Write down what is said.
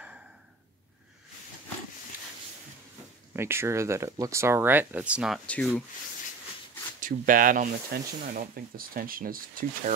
Make sure that it looks alright, that's not too bad on the tension. I don't think this tension is too terrible.